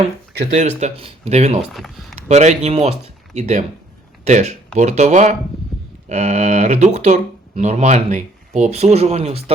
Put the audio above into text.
М490. Передній мост ідемо теж бортова, редуктор нормальний по обслужуванню.